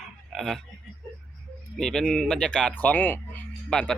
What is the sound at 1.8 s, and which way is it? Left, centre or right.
Speech, centre.